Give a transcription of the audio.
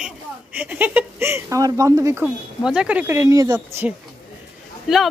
আমার বান্ধবী খুব মজা করে করে নিয়ে যাচ্ছে।